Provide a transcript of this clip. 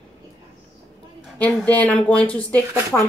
And then I'm going to stick the pump.